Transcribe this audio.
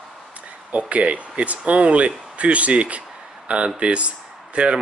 Okay, it's only physique and this.